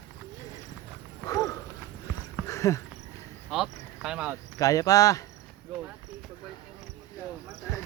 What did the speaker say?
Up, time out. Kaya pa. Go.